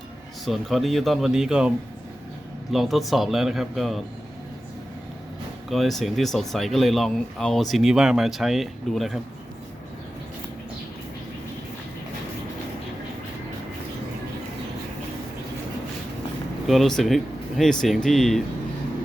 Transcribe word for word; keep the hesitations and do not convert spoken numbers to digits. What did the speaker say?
ส่วนคอร์ดิจิตอลวันนี้ก็ ลองทดสอบแล้วนะครับ ก็ ก็ให้เสียงที่สดใสก็เลยลองเอาซินิว่ามาใช้ดูนะครับ ก็รู้สึกให้ให้เสียงที่